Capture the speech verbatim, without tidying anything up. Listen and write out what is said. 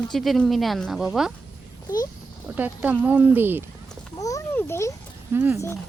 মসজিদের মিনার না বাবা, ওটা একটা মন্দির। মন্দির। হুম।